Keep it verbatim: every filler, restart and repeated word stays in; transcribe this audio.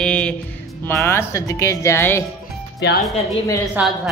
माँ सदके जाए, प्यार कर रही है मेरे साथ।